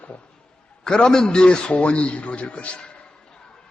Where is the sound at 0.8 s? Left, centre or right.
Centre.